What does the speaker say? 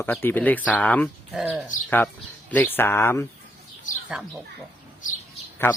ก็ตีเป็นเลข3 เออ ครับ เลข3 36บ่ ครับ